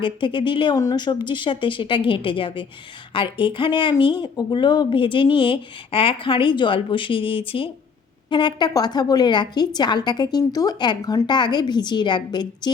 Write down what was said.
আগের থেকে দিলে অন্য সবজির সাথে সেটা ঘেঁটে যাবে। আর এখানে আমি ওগুলো ভেজে নিয়ে এক হাঁড়ি জল বসিয়ে দিয়েছি। এখানে একটা কথা বলে রাখি, চালটাকে কিন্তু 1 ঘন্টা আগে ভিজিয়ে রাখবে। যে